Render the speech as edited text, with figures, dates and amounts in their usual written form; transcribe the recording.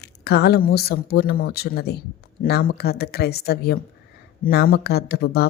కాలము సంపూర్ణమవుచున్నది. నామకార్థ క్రైస్తవ్యం, నామకార్థపు.